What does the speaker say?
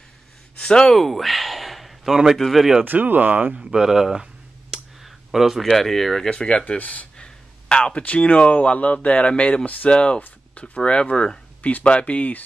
So, don't want to make this video too long, but what else we got here? I guess we got this Al Pacino. I love that. I made it myself. Took forever, piece by piece.